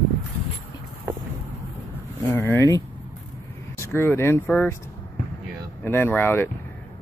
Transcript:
Alrighty. Screw it in first. Yeah. And then route it.